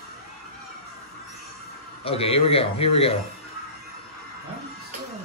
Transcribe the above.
Okay, here we go. Here we go.